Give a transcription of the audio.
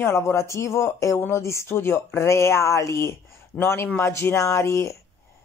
Lavorativo e uno di studio reali, non immaginari.